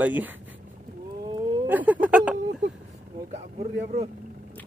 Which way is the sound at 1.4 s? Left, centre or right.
Centre.